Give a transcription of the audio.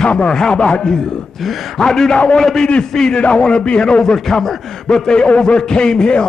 How about you? I do not want to be defeated. I want to be an overcomer. But they overcame him.